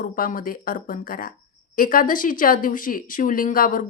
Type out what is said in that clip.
रूपामध्ये अर्पण करा. एकादशीच्या दिवशी शिवलिंगावर.